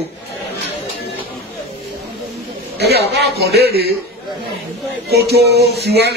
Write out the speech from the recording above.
Ẹgbẹ́ àbá Àkàndé rèé kó tó fi wálẹ̀.